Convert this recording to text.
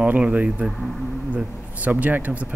Model or the subject of the